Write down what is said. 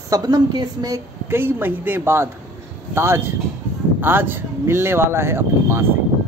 Shabnam case में कई महीने बाद ताज आज मिलने वाला है अपनी माँ से।